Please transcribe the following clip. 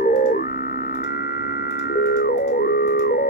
(no speech)